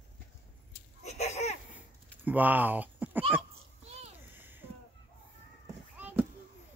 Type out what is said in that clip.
Wow.